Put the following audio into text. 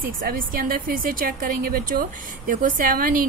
6। अब इसके अंदर फिर से चेक करेंगे बच्चों, देखो 7।